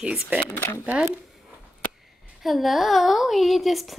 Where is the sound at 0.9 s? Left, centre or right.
Right.